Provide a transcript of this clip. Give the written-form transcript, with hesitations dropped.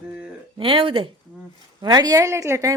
હે ઉદય, વાડી આવેલા એટલે ટાઈમ.